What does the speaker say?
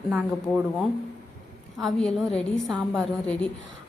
நாங்கள் போடுவோம். அவியலும் ரெடி, சாம்பாரும் ரெடி.